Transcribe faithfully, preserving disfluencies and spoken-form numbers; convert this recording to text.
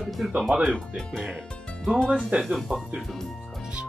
べてるとはまだ良くて、ね動画自体全部パクってる人もいるんですか。